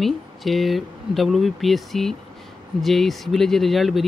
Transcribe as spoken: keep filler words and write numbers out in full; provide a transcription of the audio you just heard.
যে ডাব্লিউবিপিএসসি যে সিভিলের যে রেজাল্ট বেরিয়ে।